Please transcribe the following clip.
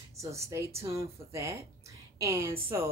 So stay tuned for that. And so